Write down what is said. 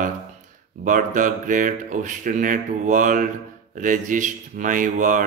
But the great obstinate world resists my word.